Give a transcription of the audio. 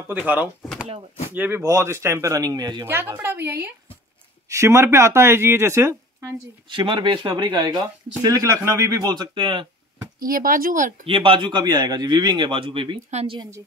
आपको दिखा रहा हूँ, ये भी बहुत इस टाइम पे रनिंग में है जी। क्या कपड़ा भैया ये? शिमर पे आता है जी ये, जैसे हाँ जी, shimmer base fabric आएगा, सिल्क लखनवी भी बोल सकते हैं। ये बाजू वर्क, ये बाजू का भी आएगा जी, वीविंग है बाजू पे भी। हाँ जी हाँ जी।